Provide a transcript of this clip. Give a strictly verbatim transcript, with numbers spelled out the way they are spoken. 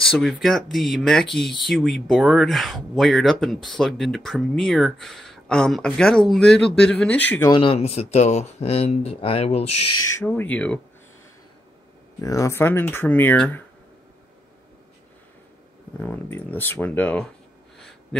So we've got the Mackie Huey board wired up and plugged into Premiere. Um, I've got a little bit of an issue going on with it though, and I will show you. Now, if I'm in Premiere, I want to be in this window.